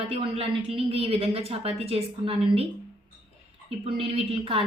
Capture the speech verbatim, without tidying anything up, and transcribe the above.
చపాతీ ఉండలన్నింటిని ఇంకా ఈ విధంగా చపాతీ చేసుకున్నానండి. ఇప్పుడు నేను వీటిని కాల్.